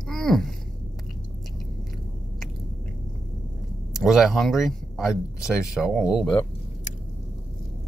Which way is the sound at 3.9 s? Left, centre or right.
Centre.